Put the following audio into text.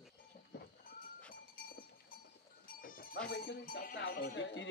Bác về trước cháu cào.